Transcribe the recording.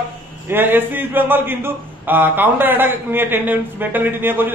SC east Bengal কিন্তু counter attack নিয়ে tendency mentality নিয়ে করছে।